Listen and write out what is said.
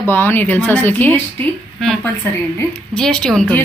బాగుంది తెలుసు అసలుకి. జిఎస్టీ కంపల్సరీ అండి. జిఎస్టీ ఉంటుంది.